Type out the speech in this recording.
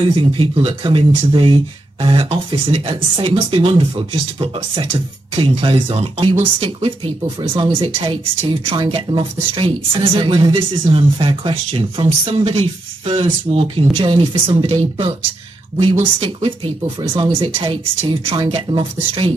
Clothing people that come into the office, and it must be wonderful just to put a set of clean clothes on. We will stick with people for as long as it takes to try and get them off the streets. And I don't know whether this is an unfair question. From somebody first walking journey for somebody, but we will stick with people for as long as it takes to try and get them off the street.